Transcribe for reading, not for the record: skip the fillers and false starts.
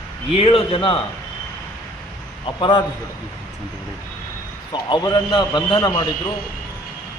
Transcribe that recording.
ಏಳು ಜನ ಅಪರಾಧಿಗಳು, ಸೊ ಅವರನ್ನು ಬಂಧನ ಮಾಡಿದರು.